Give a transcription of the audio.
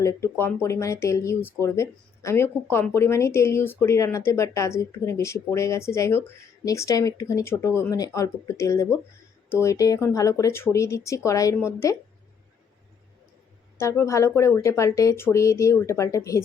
একটু কম পরিমাণে তেল ইউজ করবে। আমিও খুব কম পরিমাণেই তেল ইউজ করি রান্নাতে, বাট আজকে একটুখানি বেশি পড়ে গেছে। যাই হোক, নেক্সট টাইম একটুখানি ছোটো মানে অল্প একটু তেল দেবো। তো এটাই এখন ভালো করে ছড়িয়ে দিচ্ছি কড়াইয়ের মধ্যে। তারপর ভালো করে উল্টে পাল্টে ছড়িয়ে দিয়ে উল্টে পাল্টে ভেজে।